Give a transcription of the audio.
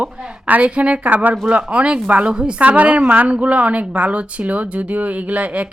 আর এখানের খাবারগুলো অনেক ভালো হয়েছে, খাবারের মানগুলো অনেক ভালো ছিল। যদিও এগুলা এক